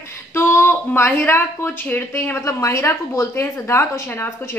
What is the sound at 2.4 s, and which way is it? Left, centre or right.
A woman's voice, left.